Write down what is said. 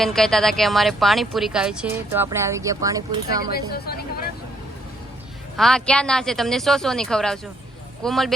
કહેતા હતા કે અમારે પાણીપુરી ખાવી છે, તો આપણે આવી ગયા પાણીપુરી ખાવા માટે. હા, ક્યાં ના છે? તમને 100 100 ની ખવડાવશું. કોમલ.